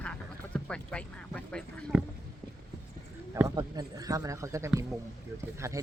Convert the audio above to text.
ค่ะแล้วมันก็จะแกว่งไปมาแกว่งไปมา แต่ว่าพอข้ามมาแล้วเขาก็จะมีมุมอยู่ทิวทัศน์ให้